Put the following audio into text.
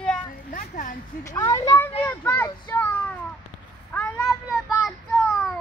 Nathan, Enlève le bâton. Enlève le bâton.